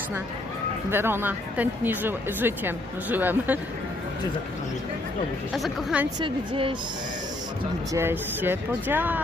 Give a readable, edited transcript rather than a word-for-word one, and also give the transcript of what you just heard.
Werona tętni życiem, żyłem. Gdzie zakochani? Znowu gdzieś. A zakochańcy gdzieś się podzieli.